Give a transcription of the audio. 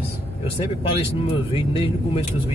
Eu sempre falo isso nos meus vídeos, desde o começo dos vídeos.